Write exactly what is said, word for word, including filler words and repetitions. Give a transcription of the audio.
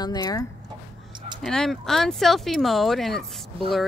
There. And I'm on selfie mode and it's blurry.